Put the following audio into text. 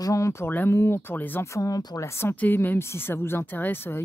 Pour l'amour, pour les enfants, pour la santé, même si ça vous intéresse.